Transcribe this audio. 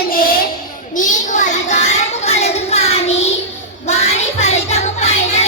నీకు అధికారము కలదు, కానీ వాని ఫలితము పైన.